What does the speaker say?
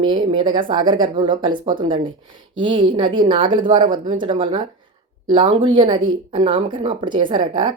మీదుగా సాగర గర్భంలో కలిసిపోతుందండి. ఈ నది నాగలి ద్వారా ఉద్భవించడం వలన లాంగుల్య నది అని నామకరణం అప్పుడు చేశారట.